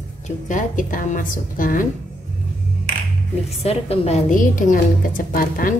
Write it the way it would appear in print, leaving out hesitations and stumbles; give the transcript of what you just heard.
Juga kita masukkan, mixer kembali dengan kecepatan